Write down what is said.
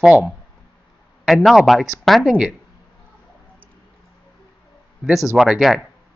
Form. And now by expanding it, this is what I get.